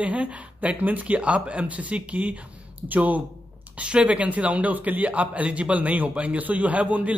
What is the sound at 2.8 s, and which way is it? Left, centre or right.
Speech, right.